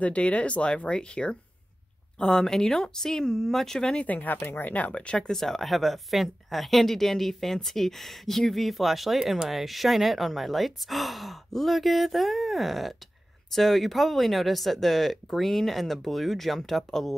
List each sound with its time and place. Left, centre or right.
0.0 s speech: left; by 3.3 s centre
3.3 s speech: centre
3.8 s speech: left
4.1 s speech: left
4.4 s speech: left
4.6 s speech: left
5.2 s speech: centre